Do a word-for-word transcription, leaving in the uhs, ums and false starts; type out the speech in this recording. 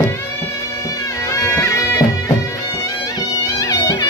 (no speech)